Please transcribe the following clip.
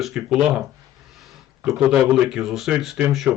Кулага докладав великих зусиль з тим, щоб